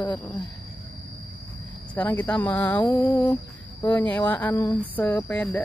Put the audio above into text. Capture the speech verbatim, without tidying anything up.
Sekarang kita mau penyewaan sepeda.